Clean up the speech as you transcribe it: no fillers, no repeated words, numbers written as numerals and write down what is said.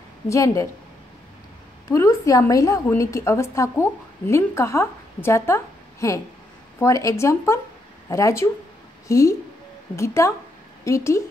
Gender, पुरुष या महिला होने की अवस्था को लिंग कहा जाता है। For example Raju, he, Geeta, etc.